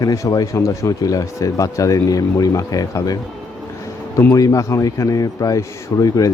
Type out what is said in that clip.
এখানে সবাই সন্ধ্যার সময় চলে আসছে বাচ্চাদের নিয়ে মুড়ি মাখায় খাবে। তো মুড়ি মাখানো এখানে প্রায় শুরুই করে।